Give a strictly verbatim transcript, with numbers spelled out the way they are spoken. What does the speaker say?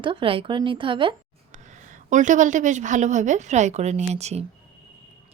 তো ফ্রাই করে নিতে হবে। উল্টে পাল্টে বেশ ভালোভাবে ফ্রাই করে নিয়েছি।